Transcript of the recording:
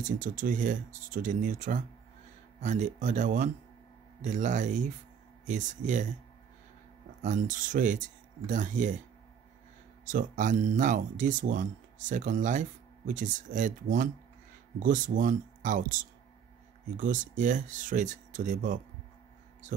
Into two here to the neutral, and the other one, the live, is here and straight down here. So, and now this one, second live, which is head one, goes one out. It goes here straight to the bulb. So.